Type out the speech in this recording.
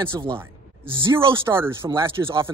Offensive line. Zero starters from last year's offensive.